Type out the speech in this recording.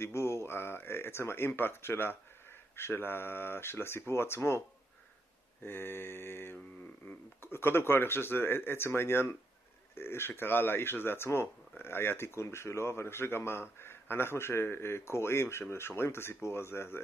דיבור, עצם האימפקט של הסיפור עצמו. קודם כל אני חושב שזה עצם העניין שקרה לאיש הזה עצמו היה תיקון בשבילו, אבל אני חושב שגם אנחנו שקוראים, ששומעים את הסיפור הזה, אז.